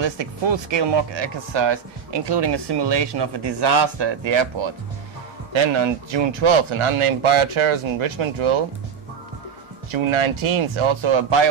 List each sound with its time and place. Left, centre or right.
0.0 s speech: right
9.8 s speech: right